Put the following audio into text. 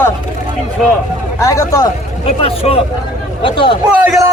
300। আয় কত? 500। কত?